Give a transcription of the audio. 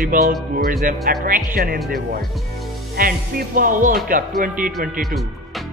Tourism attraction in the world. And FIFA World Cup 2022.